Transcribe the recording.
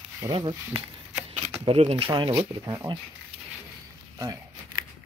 Whatever. Better than trying to rip it, apparently. Alright.